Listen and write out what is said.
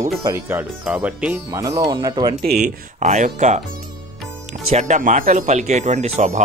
పలికాడు. కాబట్టి మనలో ఉన్నటువంటి ఆ యొక్క చెడ్డ మాటలు పలికేటువంటి స్వభావం.